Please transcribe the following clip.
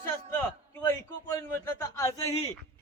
शास्त्र किंवा echo point म्हटलं तर आजही.